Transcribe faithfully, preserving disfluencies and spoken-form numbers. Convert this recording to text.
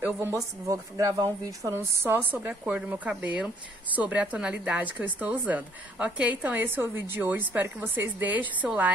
Eu vou, vou gravar um vídeo falando só sobre a cor do meu cabelo, sobre a tonalidade que eu estou usando. Ok? Então esse é o vídeo de hoje. Espero que vocês deixem o seu like.